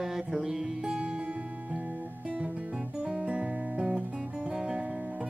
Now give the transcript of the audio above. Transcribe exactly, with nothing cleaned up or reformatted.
Leave.